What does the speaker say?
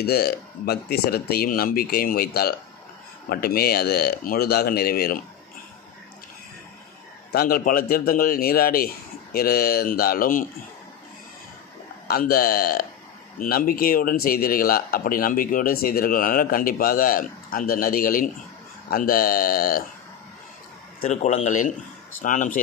பக்தி சிரத்தையும் நம்பிக்கையும் வைத்தால் மட்டுமே அது முழுதாக நிறைவேறும். தாங்கள் பல தீர்த்தங்களில் நீராடி இருந்தாலும் அந்த நம்பிக்கையுடன் செய்தீர்களா? அப்படி நம்பிக்கையுடன் செய்தீர்களானால் கண்டிப்பாக அந்த நதிகளின் அந்த திருக்குளங்களின் ஸ்நானம்.